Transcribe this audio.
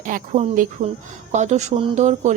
এখন দেখুন কত সুন্দর করে।